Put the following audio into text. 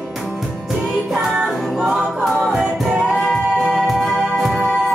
時間を超えて。